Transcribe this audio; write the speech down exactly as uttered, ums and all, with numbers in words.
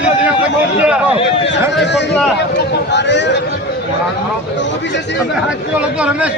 પગલા.